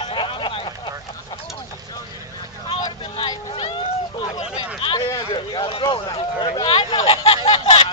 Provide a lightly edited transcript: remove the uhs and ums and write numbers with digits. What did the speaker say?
I would have been like, dude, I would have been out of there. Hey, Andrew, gotta go now. I know.